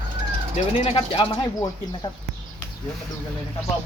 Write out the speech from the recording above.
เดี๋ยววันนี้นะครับจะเอามาให้วัวกินนะครับ เดี๋ยวมาดูกันเลยนะครับว่า